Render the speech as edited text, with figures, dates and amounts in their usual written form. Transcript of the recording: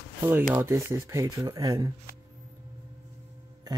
Hello y'all, this is Pedro and.